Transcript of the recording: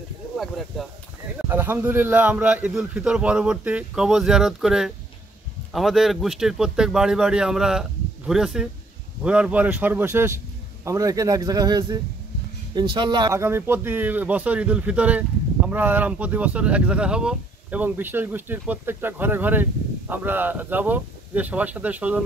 আলহামদুলিল্লাহ, আমরা ঈদুল ফিতর পরবর্তী কবর জিয়ারত করে আমাদের গোষ্ঠীর প্রত্যেক বাড়ি বাড়ি আমরা ঘুরেছি। ঘোরার পরে সর্বশেষ আমরা এখানে এক জায়গায় হয়েছি। ইনশাল্লাহ আগামী প্রতি বছর ঈদুল ফিতরে আমরা এরম প্রতি বছর এক জায়গায় হব এবং বিশেষ গোষ্ঠীর প্রত্যেকটা ঘরে ঘরে আমরা যাব, যে সবার সাথে সৌজন্য।